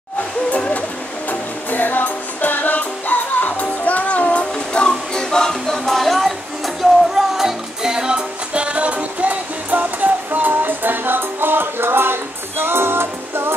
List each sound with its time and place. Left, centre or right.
0.5 s music: left
1.7 s music: left; by 13.6 s right